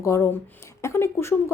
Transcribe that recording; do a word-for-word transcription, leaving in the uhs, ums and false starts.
গরম। এখন এই কুসুম।